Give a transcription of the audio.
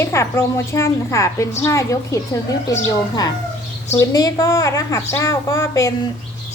นี่ค่ะโปรโมชั่นค่ะ เป็นผ้ายกขีดเชิงริ้วเตียนโยงค่ะผืนนี้ก็รหัส9ก็เป็น